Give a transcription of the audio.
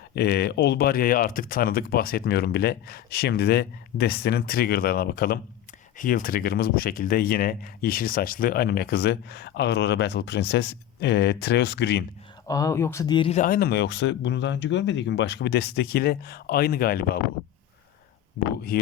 Olbaria'yı artık tanıdık, bahsetmiyorum bile. Şimdi de destenin triggerlarına bakalım. Heal trigger'ımız bu şekilde. Yine yeşil saçlı anime kızı Aurora Battle Princess Treos Green. Aa, yoksa diğeriyle aynı mı? Yoksa bunu daha önce görmedik mi? Başka bir destekiyle aynı galiba bu. Bu heal.